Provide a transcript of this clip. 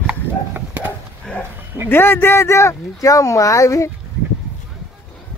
दे दे दे च्या माय भी.